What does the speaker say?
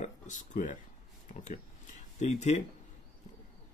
Square. Okay, तर इथे.